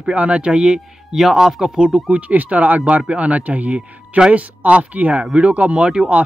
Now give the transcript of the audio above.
पे आना चाहिए या आपका फ़ोटो कुछ इस तरह अखबार पे आना चाहिए। चॉइस आपकी है। वीडियो का मोटिव।